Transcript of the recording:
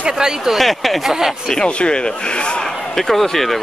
Che traditore. Infatti, non si vede. Che cosa siete?